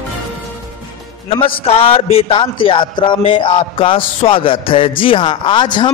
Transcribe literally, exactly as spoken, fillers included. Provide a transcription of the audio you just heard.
नमस्कार, वेदांत यात्रा में आपका स्वागत है। जी हां, आज हम।